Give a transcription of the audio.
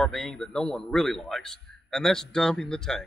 RVing that no one really likes, and that's dumping the tank.